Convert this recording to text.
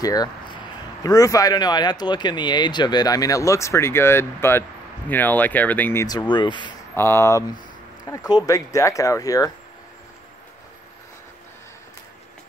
Here. The roof, I don't know. I'd have to look in the age of it. I mean, it looks pretty good, but, you know, like everything needs a roof. Kind of cool big deck out here.